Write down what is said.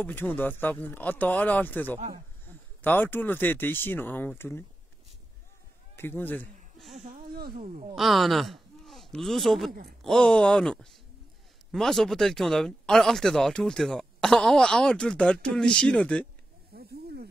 བུ་ཆུང་ད་སྟབས་ཨ་ཏོ་ཨ་ལ་ཨ་ལ་ཏེ་དོ། ད་ཀྲུ་ལོ་ཏེ་ཏེ་ཤི་ནོ་ཨ་མོ་ཀྲུ་ནི། ཕི་ཀུན་ཟེར། ཨ་ན། ཟུ་སོ་པོ། ཨོ་ཨ་ནོ། མ་སོ་པོ་ཏེ་ཁྱོང་ད་ཨ་ཨ་ཏེ་དོ་ཀྲུ་ཏེ་དོ། ཨ་བ་ཀྲུ་ད་ཀྲུ་ནི་ཤི་ནོ་ཏེ།